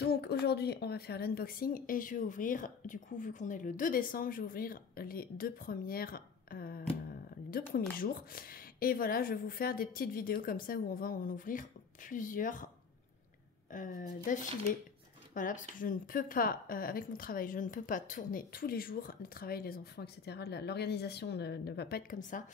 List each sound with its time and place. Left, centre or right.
0.1 s a woman's voice: left
13.7 s a woman's voice: left